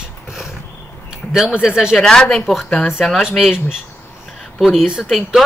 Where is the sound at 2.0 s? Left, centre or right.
Centre.